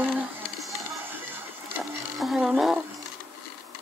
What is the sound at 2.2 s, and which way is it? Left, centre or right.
Speech, centre.